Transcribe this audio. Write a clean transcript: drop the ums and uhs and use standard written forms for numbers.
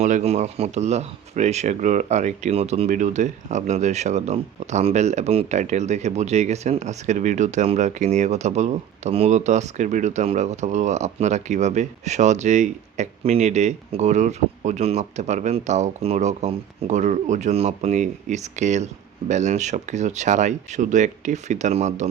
আলাইকুম রহমতুল্লাহ। ফ্রেশ এগ্রোর আরেকটি নতুন ভিডিওতে আপনাদের স্বাগতম। থাম্বনেল এবং টাইটেল দেখে বুঝেই গেছেন আজকের ভিডিওতে আমরা কি নিয়ে কথা বলবো। তো মূলত আজকের ভিডিওতে আমরা কথা বলবো আপনারা কিভাবে সহজেই 1 মিনিটে গরুর ওজন মাপতে পারবেন, তাও কোনো রকম গরুর ওজন মাপনি, স্কেল, ব্যালেন্স সব কিছু ছাড়াই, শুধু একটি ফিতার মাধ্যমে।